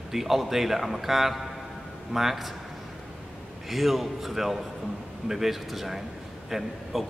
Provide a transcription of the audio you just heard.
Die alle delen aan elkaar maakt. Heel geweldig om mee bezig te zijn. En ook